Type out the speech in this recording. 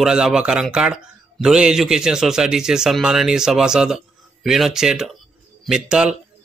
युवराज आबा करंकाड, Dhule education सोसायटीचे सन्माननीय सभासद विनोद शेठ मित्तल.